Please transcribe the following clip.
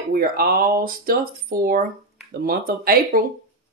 We are all stuffed for the month of April.